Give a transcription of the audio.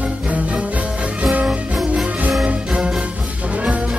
(no speech)